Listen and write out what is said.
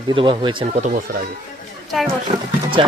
বিধবা হয়েছেন কত বছর আগে? 4 বছর।